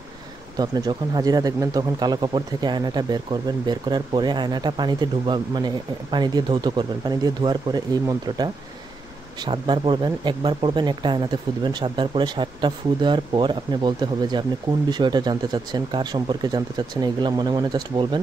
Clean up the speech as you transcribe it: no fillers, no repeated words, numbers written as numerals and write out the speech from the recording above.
তো আপনি যখন হাজিরা দেখবেন তখন কালো কাপড় থেকে আয়নাটা বের করবেন। বের করার পরে আয়নাটা পানিতে ডুবা, মানে পানি দিয়ে ধৌত করবেন। পানি দিয়ে ধোয়ার পরে এই মন্ত্রটা 7বার পড়বেন। একবার পড়বেন, একটা আয়নাতে ফু দেবেন। 7বার পরে 7টা ফু দেওয়ার পর আপনি বলতে হবে যে আপনি কোন বিষয়টা জানতে চাচ্ছেন, কার সম্পর্কে জানতে চাচ্ছেন, এগুলো মনে মনে জাস্ট বলবেন।